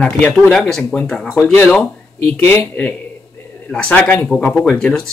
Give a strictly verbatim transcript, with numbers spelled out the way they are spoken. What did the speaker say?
Criatura que se encuentra bajo el hielo y que eh, la sacan y poco a poco el hielo.